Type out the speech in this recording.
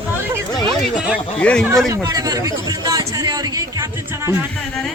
ಏನು ಹಿಂಗ್ ಬೌಲಿಂಗ್ ಮಾಡ್ತಿದ್ದಾರೆ? ಬರಬೇಕು ಬೃಂದಾ ಆಚಾರ್ಯ ಅವರಿಗೆ. ಕ್ಯಾಪ್ಟನ್ ಚೆನ್ನಾಗಿ ಆಡ್ತಾ ಇದ್ದಾರೆ.